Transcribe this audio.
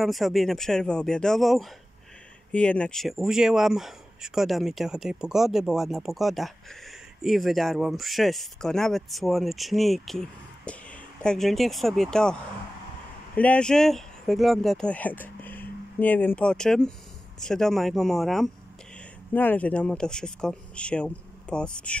Sobie na przerwę obiadową i jednak się uwzięłam. Szkoda mi trochę tej pogody, bo ładna pogoda. I wydarłam wszystko, nawet słoneczniki. Także niech sobie to leży. Wygląda to jak nie wiem po czym. Sodoma i Gomora. No ale wiadomo, to wszystko się posprząta.